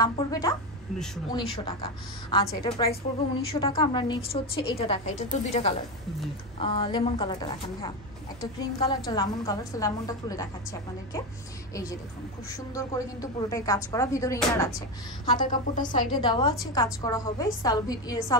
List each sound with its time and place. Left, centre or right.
0.0 s a woman's voice: centre
15.3 s a woman's voice: left
16.1 s a woman's voice: centre